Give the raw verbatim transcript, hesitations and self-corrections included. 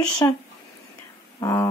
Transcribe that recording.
Больше.